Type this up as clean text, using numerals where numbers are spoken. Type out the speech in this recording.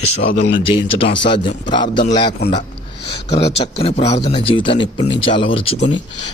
శోధనలను జయించడం అసాధ్యం ప్రార్థన లేకుండా. కనుక చక్కని ప్రార్థన జీవితాన్ని ఇప్పటి నుంచి అలవరుచుకుని.